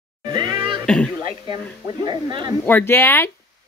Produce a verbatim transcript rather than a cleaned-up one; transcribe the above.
You like them with her? Or Dad?